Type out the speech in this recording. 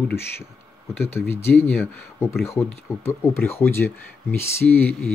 Будущее. Вот это видение о приходе Мессии.